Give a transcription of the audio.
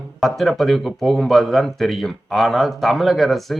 பத்திரப்பதிவுக்கு போகும்போதுதான் தெரியும். ஆனால் தமிழக அரசு